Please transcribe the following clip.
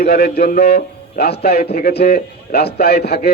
অধিকারের জন্য রাস্তায় থেকেছে, রাস্তায় থাকে।